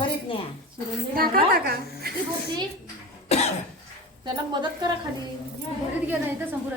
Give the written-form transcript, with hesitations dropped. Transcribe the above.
काका काका. त्यांना मदत करा खाली. भरीत गेला इथं संपूर्ण.